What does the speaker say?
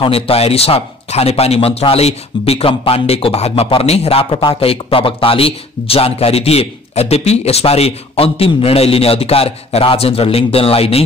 पठाउने तयारी छ। खानेपानी मन्त्रालय विक्रम पाण्डेको भागमा पर्ने राप्रपाका एक प्रवक्ताले जानकारी दिए। यद्यपि यसबारे अन्तिम निर्णय लिने अधिकार राजेन्द्र लिङ्गदेनलाई नै।